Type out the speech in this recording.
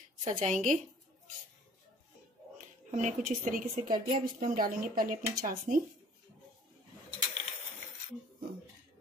सजाएंगे। हमने कुछ इस तरीके से कर दिया। अब इस पर हम डालेंगे पहले अपनी चाशनी।